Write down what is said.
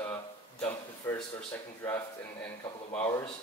dump the first or second draft in a couple of hours.